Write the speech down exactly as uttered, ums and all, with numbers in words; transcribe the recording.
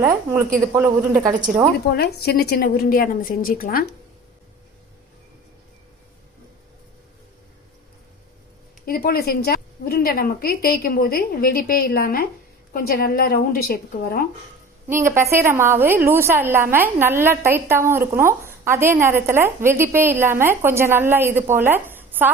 உங்களுக்கு இது போல் உருண்டை கிடச்சிடும். இது போல் சின்ன சின்ன உருண்டையாக நம்ம செஞ்சுக்கலாம். இது போல் செஞ்சால் உருண்டை நமக்கு தேய்க்கும் போது வெடிப்பே இல்லாமல் கொஞ்சம் நல்லா ரவுண்டு ஷேப்புக்கு வரும். நீங்கள் பிசைகிற மாவு லூஸாக இல்லாமல் நல்லா டைட்டாகவும் இருக்கணும். அதே நேரத்தில் வெடிப்பே இல்லாமல் கொஞ்சம் நல்லா இது போல்.